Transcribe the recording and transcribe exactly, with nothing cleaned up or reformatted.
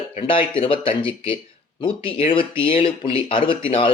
ரெண்டாயிரத்தி இருபத்தஞ்சுக்கு நூற்றி எழுபத்தி ஏழு புள்ளி அறுபத்தி நாலு.